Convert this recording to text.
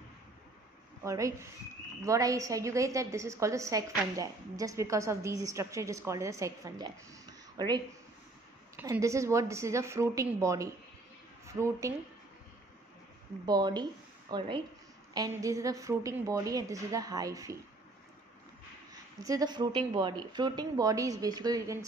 Alright, what I said you guys that this is called the sac fungi, just because of these structure it is called as a sac fungi. Alright, and this is what, this is a fruiting body, fruiting body. Alright, and this is the fruiting body and this is the hyphae. This is the fruiting body. Fruiting body is basically, you can